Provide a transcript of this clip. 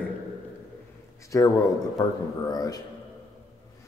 Stairwell of the parking garage.